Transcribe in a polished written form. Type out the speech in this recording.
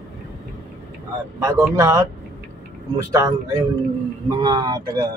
At bago ang lahat, kumusta ang kayong mga taga